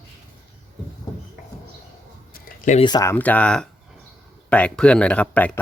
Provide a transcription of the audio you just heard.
เล่มที่3จะ แปลกเพื่อนหน่อยนะครับ แปลก